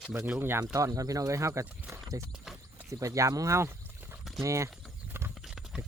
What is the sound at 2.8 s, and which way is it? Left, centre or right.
Speech, right.